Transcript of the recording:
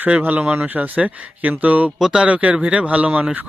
অবশ্যই ভালো মানুষ আছে, কিন্তু প্রতারকের ভিড়ে ভালো মানুষ।